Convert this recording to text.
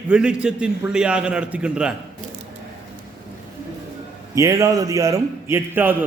வெளிச்சத்தின் பிள்ளையாக நடத்துகின்றார். 7வது அதிகாரம் 8வது.